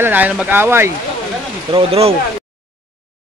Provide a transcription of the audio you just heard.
Ayaw na mag-away. Draw, draw.